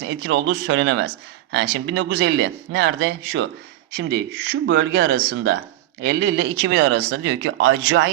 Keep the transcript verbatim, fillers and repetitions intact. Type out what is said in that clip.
Etkili olduğu söylenemez. Ha, şimdi bin dokuz yüz elli nerede? Şu. Şimdi şu bölge arasında elli ile iki bin arasında diyor ki acayip.